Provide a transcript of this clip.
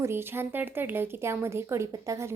मोहरी छान तडतडलं की त्यामध्ये कढीपत्ता घालून.